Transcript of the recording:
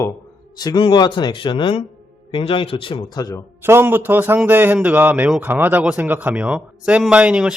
지금과 같은 액션은 굉장히 좋지 못하죠. 처음부터 상대의 hand가 매우 강하다고 생각하며 set mining을.